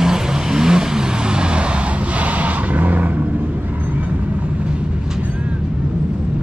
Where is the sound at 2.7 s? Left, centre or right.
Right.